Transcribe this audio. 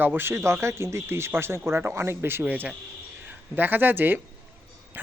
অবশ্যই দরকার, কিন্তু 30% কোটাটা অনেক বেশি হয়ে যায়। দেখা যায় যে।